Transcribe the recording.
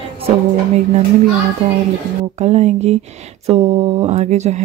सो मेरी नंद ने भी आना था लेकिन वो कल आएंगी। सो आगे जो है।